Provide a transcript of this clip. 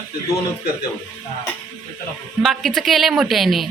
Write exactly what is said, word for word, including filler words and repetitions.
ते दोनच कर तेवढे. बाकीचं केलंय मोठ्या आईने.